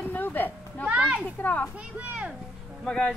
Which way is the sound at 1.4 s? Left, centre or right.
Left.